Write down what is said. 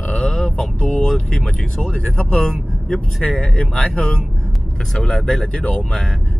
Ở vòng tua khi mà chuyển số thì sẽ thấp hơn, giúp xe êm ái hơn. Thực sự là đây là chế độ mà.